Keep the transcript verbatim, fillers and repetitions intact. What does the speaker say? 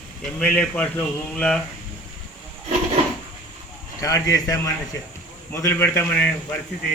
MLA క్వార్టర్స్లో రూమ్లా start చేస్తామని చె- మొదలు పెడతామనే పరిస్థితి.